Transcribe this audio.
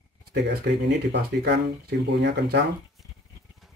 Stik es krim ini dipastikan simpulnya kencang.